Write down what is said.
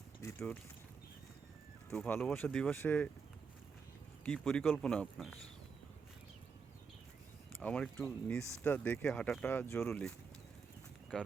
ভিতর। তো ভালোবাসা দিবসে কি পরিকল্পনা আপনার? আমার একটু নিচটা দেখে হাঁটাটা জরুরি।